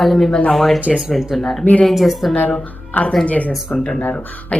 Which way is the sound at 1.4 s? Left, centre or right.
Centre.